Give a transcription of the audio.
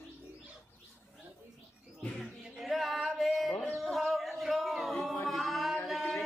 راویل ہوروں مال۔